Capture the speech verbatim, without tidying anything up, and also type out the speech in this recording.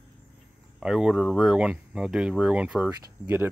I ordered a rear one. I'll do the rear one first, get it.